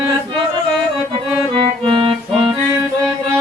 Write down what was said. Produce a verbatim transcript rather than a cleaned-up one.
ধরো ধরো। সখী তোমরা।